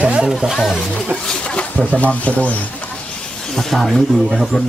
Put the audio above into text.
Defender จะอ่อนนะ personal ซะด้วย อาการไม่ดีนะครับเล่น